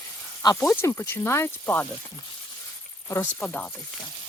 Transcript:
А потім починають падати, розпадатися.